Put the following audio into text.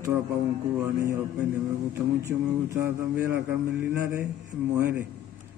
Doctora Pavón Cruz, la Niña Los Peines, me gusta mucho, me gusta también la Carmen Linares en Mujeres.